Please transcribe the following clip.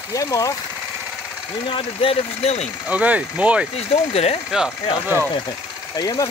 Jij mag nu naar de derde versnelling. Oké, mooi. Het is donker, hè? Ja, dat wel. Jij mag.